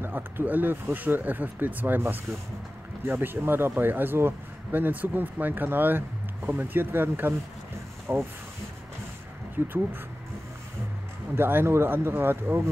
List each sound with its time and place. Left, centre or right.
0.0 s speech: right
9.6 s speech: right
11.3 s speech: right